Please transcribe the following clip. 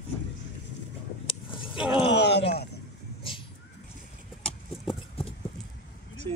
क्या बात है।